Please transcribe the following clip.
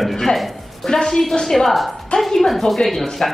はい。暮らしとしては、最近まで東京駅の近